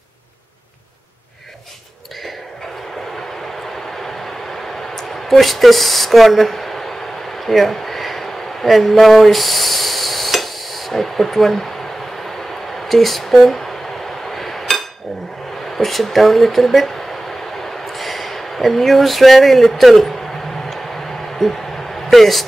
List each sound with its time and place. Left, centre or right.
4.9 s speech: centre
7.3 s a sound: centre
12.8 s speech: centre
14.3 s clink: centre
15.8 s speech: centre
17.9 s speech: centre
21.4 s speech: centre